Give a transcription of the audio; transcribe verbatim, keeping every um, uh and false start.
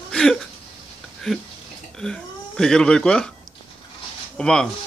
베개로 벨 거야? 엄마.